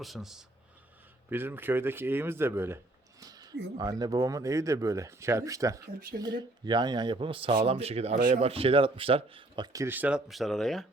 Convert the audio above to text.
Mısınız? Bizim köydeki evimiz de böyle. Anne babamın evi de böyle. Kerpiçten. Kerpiç evler hep Yan yan yapılmış sağlam bir şekilde. Araya bak şeyler atmışlar. Bak kirişler atmışlar araya.